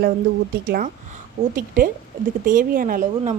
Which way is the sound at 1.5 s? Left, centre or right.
Right.